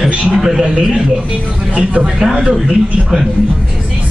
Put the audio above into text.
5 gallerie e toccando 20 comuni.